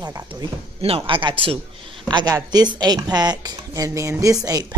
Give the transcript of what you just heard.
I got three. No, I got two. I got this 8-pack and then this 8-pack.